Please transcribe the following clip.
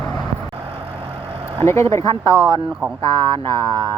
อันนี้ก็จะเป็นขั้นตอนของการ